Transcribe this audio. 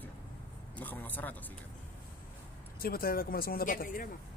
Nos comimos hace rato, así que. Sí, pues esta era como la segunda pata. Ya no hay drama.